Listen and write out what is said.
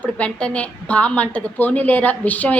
అప్పుడు వెంటనే బామ్మ అంటది, పోనీలేరా విషయం.